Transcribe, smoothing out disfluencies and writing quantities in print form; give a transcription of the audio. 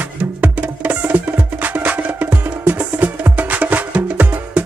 (no speech)